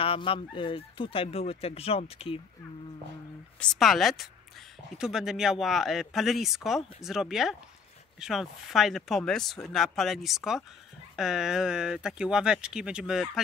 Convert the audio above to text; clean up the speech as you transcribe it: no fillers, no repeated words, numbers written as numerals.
Mam, tutaj były te grządki z palet i tu będę miała palenisko, zrobię. Już mam fajny pomysł na palenisko. Takie ławeczki, będziemy